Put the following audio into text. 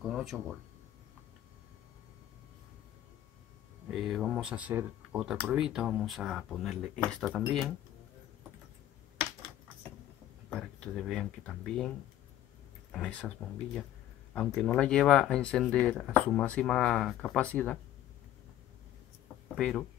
Con 8 volts. Vamos a hacer otra pruebita. Vamos a ponerle esta también, para que ustedes vean que también esas bombillas, aunque no la lleva a encender a su máxima capacidad, pero